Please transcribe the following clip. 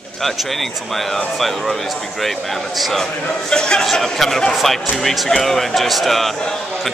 Training for my fight with Robbie has been great, man. I'm coming off a fight 2 weeks ago and just.